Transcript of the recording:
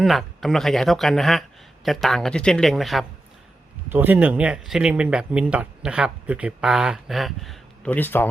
ำหนักกำลังขยายเท่ากันนะฮะจะต่างกันที่เส้นเล็งนะครับ ตัวที่1เนี่ยเส้นเล็งเป็นแบบ mil dot นะครับจุดไข่ปลานะฮะตัวที่2